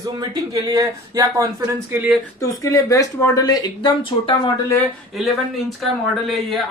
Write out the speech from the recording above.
Zoom meeting के लिए या कॉन्फ्रेंस के लिए, तो उसके लिए बेस्ट मॉडल है। एकदम छोटा मॉडल है, 11 इंच का मॉडल है ये।